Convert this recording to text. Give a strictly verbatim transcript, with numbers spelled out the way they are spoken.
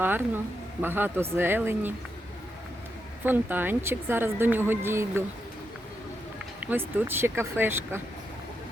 Гарно, багато зелені. Фонтанчик, зараз до нього дійду. Ось тут ще кафешка.